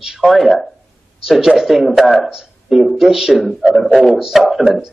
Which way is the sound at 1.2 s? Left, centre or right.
Centre.